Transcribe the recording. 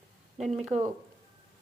నేను మీకు.